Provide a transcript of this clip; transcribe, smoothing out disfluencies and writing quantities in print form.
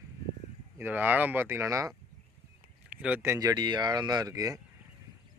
இதோட ஆழம் பார்த்திங்கன்னா 25 அடி ஆழம் தான் இருக்குது.